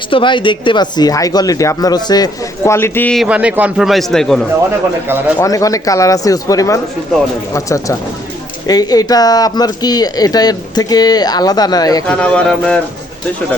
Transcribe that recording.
তো ভাই দেখতে পাচ্ছি হাই কোয়ালিটি, আপনার হচ্ছে কোয়ালিটি মানে কম্প্রোমাইজ নাই কোনো। অনেক অনেক কালার আছে। অনেক অনেক কালার আছে ইউজ পরিমাণ। সুতো অনেক। আচ্ছা আচ্ছা, এটা আপনার কি এটা এর থেকে আলাদা না একই? আবার আপনার 200 টাকা।